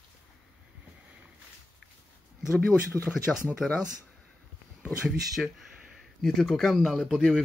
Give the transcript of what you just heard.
Zrobiło się tu trochę ciasno teraz. Oczywiście nie tylko kanna, ale podjęły